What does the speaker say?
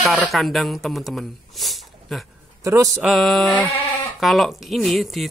Kandang teman-teman. Nah, terus kalau ini di